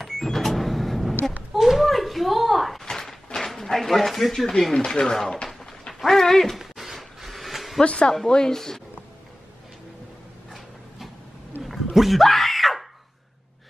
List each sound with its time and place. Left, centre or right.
0.0 s vehicle: centre
1.5 s a sound: centre
2.8 s a sound: centre
3.7 s speech: centre
4.7 s speech: left
5.5 s dog: centre
6.2 s speech: centre
6.5 s a sound: centre
7.8 s speech: left
8.5 s speech: centre
11.6 s dog: centre
12.2 s screaming: centre